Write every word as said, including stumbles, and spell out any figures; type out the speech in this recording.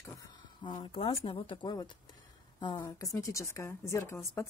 Классное вот такое вот косметическое зеркало с